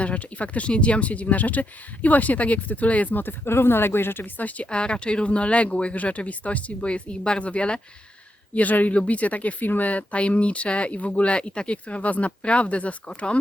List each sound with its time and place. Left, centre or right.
0.0 s speech: left